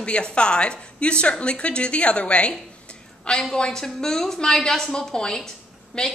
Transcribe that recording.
Be a 5. You certainly could do the other way. I am going to move my decimal point, make